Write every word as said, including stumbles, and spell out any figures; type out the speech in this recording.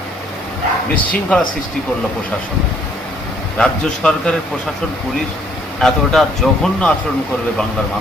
বিশৃঙ্খলা সৃষ্টি করলো প্রশাসন। রাজ্য সরকারের প্রশাসন, পুলিশ এতটা জঘন্য আচরণ করবে বাংলার মানুষ।